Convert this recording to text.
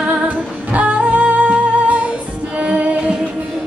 I stay.